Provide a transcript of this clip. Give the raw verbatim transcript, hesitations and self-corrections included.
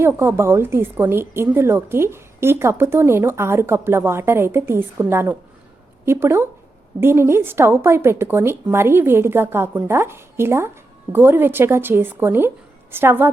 ఒక బౌల్ తీసుకొని ఇందులోకి ఈ కప్పుతో నేను ఆరు కప్పుల వాటర్ అయితే తీసుకున్నాను. ఇప్పుడు దీనిని స్టవ్ పై పెట్టుకొని మరీ వేడిగా కాకుండా ఇలా గోరువెచ్చగా చేసుకొని స్టవ్.